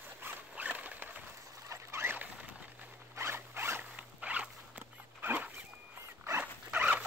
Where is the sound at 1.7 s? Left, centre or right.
Right.